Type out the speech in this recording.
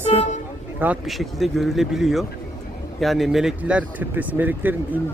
Rahat bir şekilde görülebiliyor. Yani Melekler Tepesi, meleklerin